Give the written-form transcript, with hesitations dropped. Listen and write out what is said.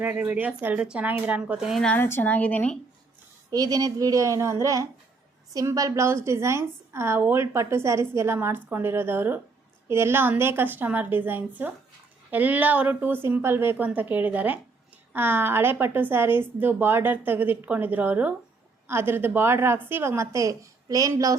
Videos. ಎಲ್ಲರೂ ಚೆನ್ನಾಗಿದ್ದೀರಾ ಅನ್ಕೋತೀನಿ. ನಾನು ಚೆನ್ನಾಗಿದ್ದೀನಿ. ಈ ದಿನದ ವಿಡಿಯೋ ಏನು ಅಂದರೆ, simple blouse designs, old ಪಟ್ಟು ಸ್ಯಾರೀಸ್ಗೆಲ್ಲ ಮಾಡಿಸ್ಕೊಂಡಿರೋದವರು. ಇದೆಲ್ಲ ಒಂದೇ ಕಸ್ಟಮರ್ ಡಿಸೈನ್ಸು ಎಲ್ಲ. ಅವರು ಟೂ ಸಿಂಪಲ್ ಬೇಕು ಅಂತ ಕೇಳಿದ್ದಾರೆ. ಹಳೆ ಪಟ್ಟು ಸ್ಯಾರೀಸ್ದು ಬಾರ್ಡರ್ ತೆಗೆದಿಟ್ಕೊಂಡಿದ್ರು ಅವರು. ಅದ್ರದ್ದು ಬಾರ್ಡ್ರ್ ಹಾಕ್ಸಿ ಇವಾಗ ಮತ್ತೆ ಪ್ಲೇನ್ ಬ್ಲೌಸ್.